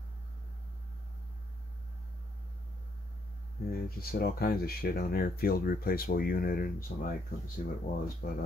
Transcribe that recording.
Yeah, it just said all kinds of shit on there. Field replaceable unit and something. I couldn't see what it was, but.